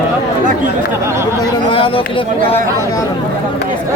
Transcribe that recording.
নয়া লোক।